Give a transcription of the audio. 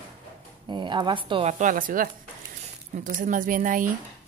abasto a toda la ciudad. Entonces, más bien ahí.